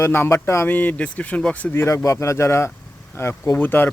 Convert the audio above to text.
নাম্বারটা আমি ডিসক্রিপশন বক্সে দিয়ে রাখবো। আপনারা যারা কবুতর।